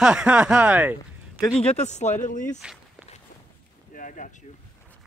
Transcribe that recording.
Hi! Can you get the sled at least? Yeah, I got you.